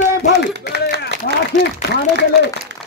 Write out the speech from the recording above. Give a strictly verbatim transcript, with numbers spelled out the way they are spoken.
फल आशीष खाने के लिए।